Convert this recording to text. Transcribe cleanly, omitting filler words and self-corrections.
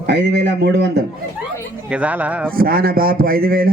5,300. సాన బాపు 5,000.